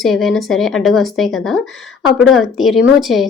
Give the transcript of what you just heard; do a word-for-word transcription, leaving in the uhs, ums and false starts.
ఏవైనా సరే అడ్డగా వస్తాయి కదా, అప్పుడు అవి రిమూవ్ చే.